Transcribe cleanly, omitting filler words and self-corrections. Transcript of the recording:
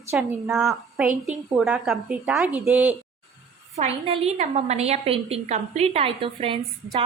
ಕಿಚನ್ನಿನ painting ಕೂಡ complete ಆಗಿದೆ. Finally ನಮ್ಮ ಮನೆಯ ಪೇಂಟಿಂಗ್ ಕಂಪ್ಲೀಟ್ ಆಯಿತು ಫ್ರೆಂಡ್ಸ್.